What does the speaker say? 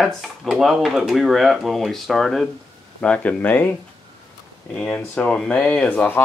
That's the level that we were at when we started back in May. And so in May is a